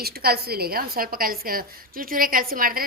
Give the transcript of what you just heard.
ಇಷ್ಟು ಕಲಸುದಿಲ್ಲ ಈಗ, ಒಂದು ಸ್ವಲ್ಪ ಕಲಸಿ ಚೂರು ಚೂರೇ ಕಲಸಿ ಮಾಡಿದ್ರೆ.